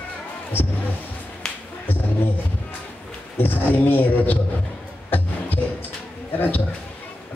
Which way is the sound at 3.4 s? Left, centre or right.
Left.